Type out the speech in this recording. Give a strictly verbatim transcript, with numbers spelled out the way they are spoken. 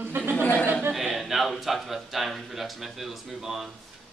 And now that we've talked about the dying reproduction method, let's move on.